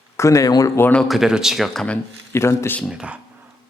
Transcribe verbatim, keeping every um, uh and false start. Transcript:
그 내용을 원어 그대로 직역하면 이런 뜻입니다.